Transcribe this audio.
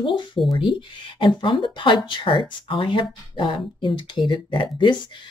40, and from the pie charts, I have indicated that this